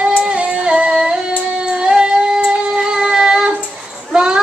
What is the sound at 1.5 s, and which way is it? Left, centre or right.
Music, right.